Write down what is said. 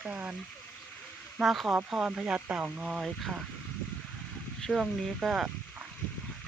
การ มาขอพรพญาเต่างอยค่ะ ช่วงนี้ก็